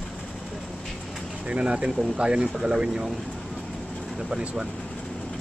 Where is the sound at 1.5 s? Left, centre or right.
Right.